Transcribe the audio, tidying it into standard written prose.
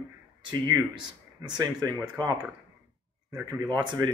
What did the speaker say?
to use. And same thing with copper. There can be lots of it.